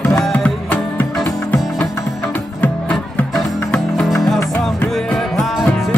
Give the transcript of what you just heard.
Now some red hot.